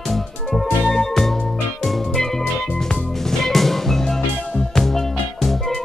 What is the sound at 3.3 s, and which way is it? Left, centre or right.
Music, centre.